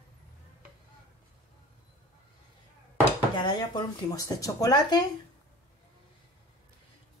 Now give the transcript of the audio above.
Y ahora ya por último este chocolate.